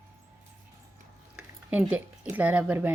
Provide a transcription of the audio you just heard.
ఇంతే, ఇట్లా rubber band.